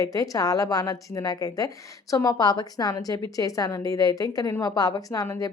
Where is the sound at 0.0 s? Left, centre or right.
Left.